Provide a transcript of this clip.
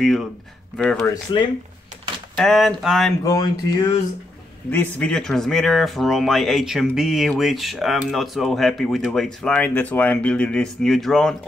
Build very, very slim. And I'm going to use this video transmitter from my HMB, which I'm not so happy with the way it's flying. That's why I'm building this new drone.